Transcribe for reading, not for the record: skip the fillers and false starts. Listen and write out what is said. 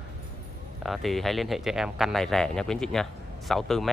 Đó, thì hãy liên hệ cho em, căn này rẻ nha quý anh chị nha, 64 m.